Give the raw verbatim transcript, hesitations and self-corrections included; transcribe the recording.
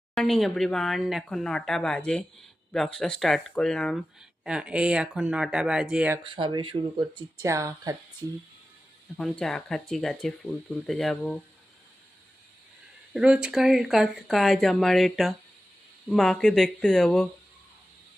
Morning everyone, এখন নটা বাজে, ব্লগটা স্টার্ট করলাম। এই এখন নটা বাজে, এক সবে শুরু করছি, চা খাচ্ছি। এখন চা খাচ্ছি, গাছে ফুল তুলতে যাব। রোজকারের কাজ কাজ আমার এটা। মাকে দেখতে যাব।